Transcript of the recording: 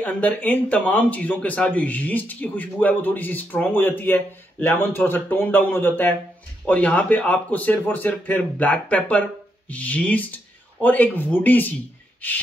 अंदर इन तमाम चीजों के साथ जो यीस्ट की खुशबू है वो थोड़ी सी स्ट्रॉन्ग हो जाती है, लेमन थोड़ा सा टोन डाउन हो जाता है, और यहाँ पे आपको सिर्फ और सिर्फ फिर black pepper, yeast और एक वुडी सी।